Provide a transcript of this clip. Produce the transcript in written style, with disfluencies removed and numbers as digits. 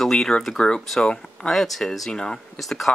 The leader of the group, so that's his, you know. It's the